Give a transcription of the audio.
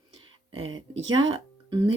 Я не